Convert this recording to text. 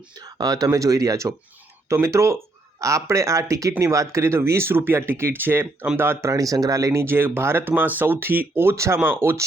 તમે જોઈ રહ્યા છો. તો મિત્રો, આપણે આ ટિકિટની વાત કરીએ તો 20 રૂપિયા ટિકિટ છે અમદાવાદ પ્રાણી સંગ્રહાલયની, જે ભારતમાં સૌથી ઓછામાં ઓછી.